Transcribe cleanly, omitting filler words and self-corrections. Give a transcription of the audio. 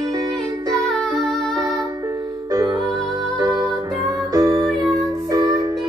Putramu yang setia.